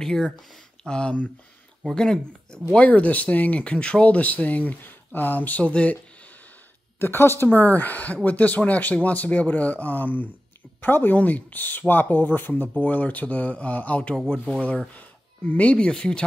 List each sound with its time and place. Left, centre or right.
0.0 s speech: centre
2.9 s speech: left
5.6 s speech: left
7.0 s a woman's voice: left
7.4 s a woman's voice: left
12.6 s speech: left
14.1 s speech: centre
15.0 s a sound: left
15.9 s speech: centre